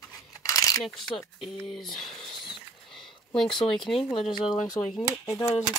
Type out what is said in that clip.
Next up is Link's Awakening, Legend of Zelda Link's Awakening. I know it doesn't